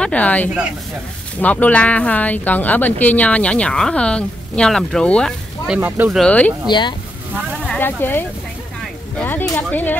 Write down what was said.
Hết rồi. 1 đô la thôi. Còn ở bên kia nho nhỏ nhỏ hơn, nho làm rượu á thì 1,5 đô. Dạ. Chào chị. Dạ đi gặp chị nữa.